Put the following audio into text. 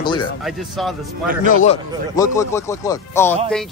Believe it. I just saw the splatter. No, look, look, look, look, look, look. Oh, thank